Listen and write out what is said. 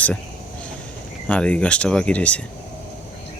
আর এই গাছটা বাকি রয়েছে।